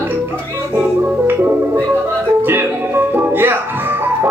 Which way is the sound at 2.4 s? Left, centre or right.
Right.